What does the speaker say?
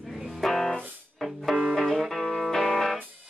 (no speech)